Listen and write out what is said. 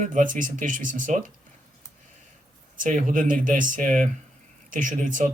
28 800. Цей годинник десь 1900.